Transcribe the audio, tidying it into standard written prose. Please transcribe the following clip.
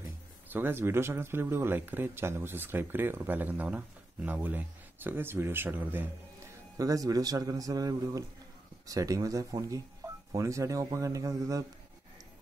So guys, video start करने से पहले वीडियो को लाइक करें, चैनल को सब्सक्राइब करें और बेल आइकन दबाना ना भूलें। So guys, video start करते हैं। So guys, video start करने से पहले वीडियो को सेटिंग में जाए, फ़ोन की सेटिंग ओपन करने के बाद।